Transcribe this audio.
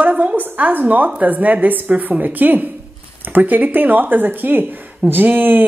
Agora vamos às notas, né, desse perfume aqui, porque ele tem notas aqui de